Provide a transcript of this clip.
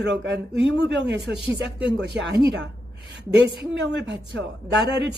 들어간 의무병에서 시작된 것이 아니라 내 생명을 바쳐 나라를